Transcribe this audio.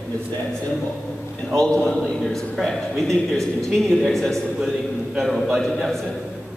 And it's that simple. And ultimately, there's a crash. We think there's continued excess liquidity from the federal budget deficit.